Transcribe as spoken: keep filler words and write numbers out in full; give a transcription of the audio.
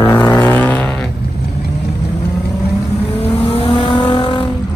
(no speech)